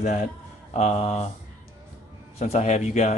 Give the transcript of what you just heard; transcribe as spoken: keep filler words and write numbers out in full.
That uh, since I have you guys.